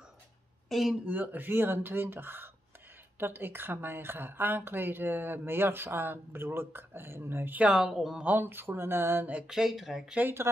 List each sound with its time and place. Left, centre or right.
0.7 s speech: centre
1.0 s speech: right
7.6 s speech: centre
8.2 s speech: right
9.5 s speech: centre
10.1 s speech: right